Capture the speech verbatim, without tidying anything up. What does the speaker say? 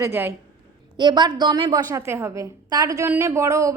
যায়। এবার দমে বসাতে হবে, তার জন্যে বড়।